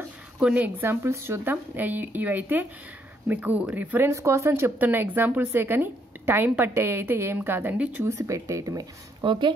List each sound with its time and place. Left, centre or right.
0.4 s a woman's voice: centre
0.7 s speech: right
4.1 s speech: right; by 8.0 s centre
8.0 s speech: right
9.2 s speech: right